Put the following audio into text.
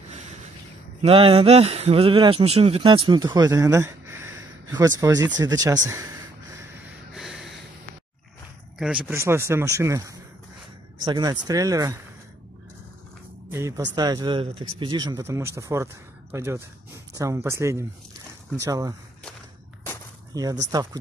Да, иногда забираешь машину, 15 минут уходит, иногда приходится повозиться и до часа. Короче, пришлось все машины согнать с трейлера и поставить вот этот Expedition, потому что Ford пойдет самым последним. Сначала я доставку.